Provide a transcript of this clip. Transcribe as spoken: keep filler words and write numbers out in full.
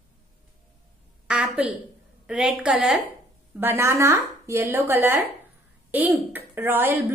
Apple red colour, banana yellow colour, ink royal blue.